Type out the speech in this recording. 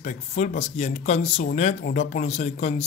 Respectful parce qu'il y a une consonant, on doit prononcer les.